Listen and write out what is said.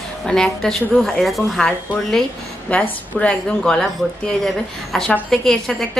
মানে একটা শুধু এরকম হার পরলেই ব্যাস পুরো একদম গলা ভর্তি হয়ে যাবে। আর সব থেকে এর সাথে একটা